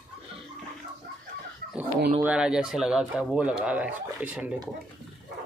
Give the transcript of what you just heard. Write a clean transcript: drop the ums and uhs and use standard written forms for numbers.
तो खून वगैरह जैसे लगा होता है वो लगा हुआ है इस अंडे को।